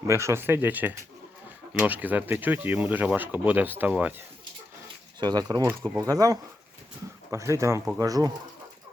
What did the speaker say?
Бо якщо сидячи, ножки затечуть і йому дуже важко буде вставати. Все, за кормушку показав. Пошлите, вам покажу.